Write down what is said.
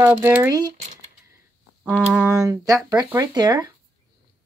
Strawberry on that brick right there.